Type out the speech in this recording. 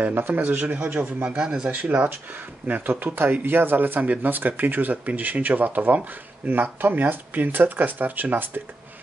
Natomiast jeżeli chodzi o wymagany zasilacz, to tutaj ja zalecam jednostkę 550 W, natomiast 500 starczy na styk.